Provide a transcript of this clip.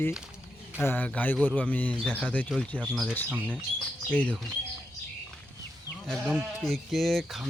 গাই গরু আমি দেখাতে চলছি আপনাদের সামনে। এই দেখুন, একদম পেকে।